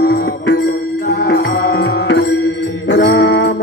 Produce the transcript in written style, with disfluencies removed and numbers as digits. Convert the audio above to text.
Ram.